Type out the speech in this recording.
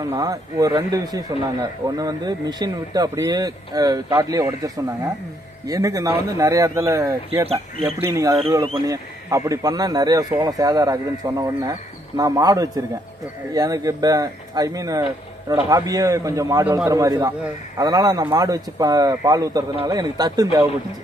ஒரு ரெண்டு விஷயம் சொன்னாங்க. ஒன்று வந்து மிஷின் விட்டு அப்படியே காட்டிலேயே உடச்சிட சொன்னாங்க. எனக்கு நான் வந்து நிறைய இடத்துல கேட்டேன், எப்படி நீங்கள் அறுவடை பண்ணி அப்படி பண்ணால் நிறைய சோளம் சேதாரம் ஆகுதுன்னு சொன்ன உடனே நான் மாடு வச்சிருக்கேன். எனக்கு ஐ மீன் என்னோட ஹாபியே கொஞ்சம் மாடு வளர்த்துற மாதிரி தான். அதனால நான் மாடு வச்சு பால் ஊத்துறதுனால எனக்கு தட்டும் தேவைப்பட்டுச்சு.